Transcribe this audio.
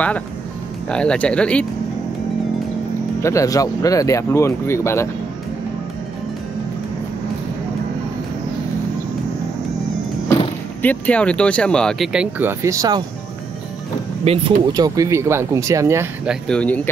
Phát ạ. Đấy là chạy rất ít. Rất là rộng, rất là đẹp luôn quý vị và các bạn ạ. Tiếp theo thì tôi sẽ mở cái cánh cửa phía sau bên phụ cho quý vị các bạn cùng xem nhé. Đây, từ những